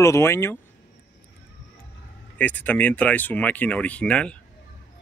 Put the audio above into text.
Dueño. Este también trae su máquina original.